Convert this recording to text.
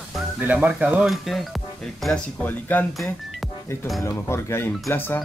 De la marca Doite, el clásico Alicante. Esto es de lo mejor que hay en plaza.